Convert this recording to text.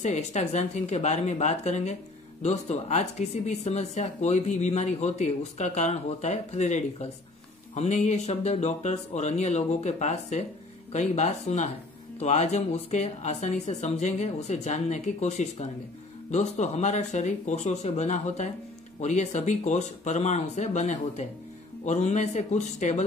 से एस्टाक्सैंथिन के बारे में बात करेंगे। दोस्तों, आज किसी भी समस्या, कोई भी बीमारी होती है, उसका कारण होता है फ्री रेडिकल्स। हमने ये शब्द डॉक्टर्स और अन्य लोगों के पास से कई बार सुना है, तो आज हम उसके आसानी से समझेंगे, उसे जानने की कोशिश करेंगे। दोस्तों, हमारा शरीर कोशों से बना होता है और ये सभी कोश परमाणु से बने होते हैं और उनमें से कुछ स्टेबल।